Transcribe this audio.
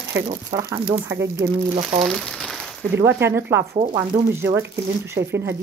حلوة بصراحة، عندهم حاجات جميلة خالص. ودلوقتي هنطلع فوق، وعندهم الجواكت اللي انتوا شايفينها دي.